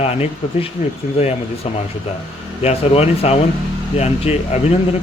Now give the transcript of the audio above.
अनेक प्रतिष्ठित व्यक्तींचा यामध्ये समावेश होता. या सर्वांनी सावंत यांचे अभिनंदन.